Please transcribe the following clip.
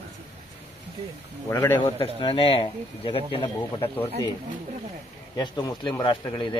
ಒಳಗಡೆ ಹೋದ ತಕ್ಷಣನೇ ಜಗತ್ತಿನ ಭೂಪಟ ತೋರಿಸಿ ಎಷ್ಟು ಮುಸ್ಲಿಂ ರಾಷ್ಟ್ರಗಳಿದೆ.